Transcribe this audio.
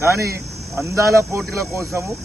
కానీ అందాల పోటీల కోసము.